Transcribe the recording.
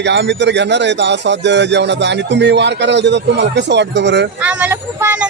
आम्ही तर घेणार आहेत आस्वाद जेवणाचा. आणि तुम्ही वार करायला देतात, तुम्हाला कसं वाटतं बरं? आम्हाला खूप आनंद.